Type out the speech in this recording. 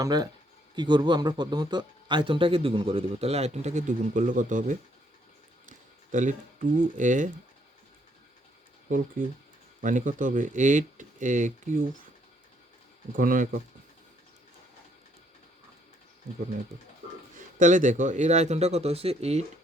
আমরা কি করব? আমরা প্রথমত আয়তনটাকে দ্বিগুণ করে দেবো। তাহলে আয়তনটাকে দ্বিগুণ করলে কত হবে? তাহলে 2a whole cube মানে কত হবে? 8a cube ঘন একক, ঘন একক। তাহলে দেখো, এর আয়তনটা কত হচ্ছে? এইট।